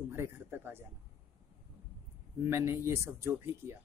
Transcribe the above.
तुम्हारे घर तक आ जाना। मैंने ये सब जो भी किया।